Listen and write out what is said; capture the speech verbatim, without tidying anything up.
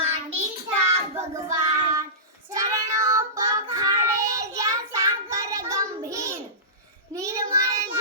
દીઠા ભગવાન, ચરણો પખાડે જ્યાં સાગર ગંભીર, નિર્મળ.